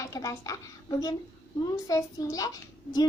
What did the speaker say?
Arkadaşlar, bugün mum sesiyle.